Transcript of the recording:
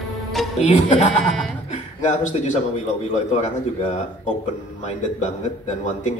Iya. Nggak, aku setuju sama Willow. Willow itu orangnya juga open minded banget dan one thing.